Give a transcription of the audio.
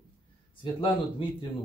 Світлану Дмитрівну.